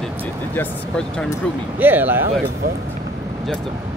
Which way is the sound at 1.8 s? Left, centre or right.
Right.